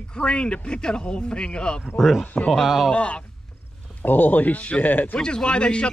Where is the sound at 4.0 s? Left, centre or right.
Left.